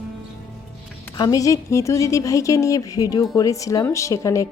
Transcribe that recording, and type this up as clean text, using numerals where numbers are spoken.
আমি যে নিতু দিদিভাইকে নিয়ে ভিডিও করেছিলাম সেখানে।